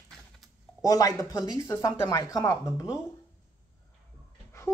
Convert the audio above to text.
Or like the police or something might come out the blue.